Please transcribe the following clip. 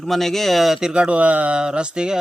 ಮನೆಗೆ ತಿರುಗಾಡುವ ರಸ್ತೆಗೆ.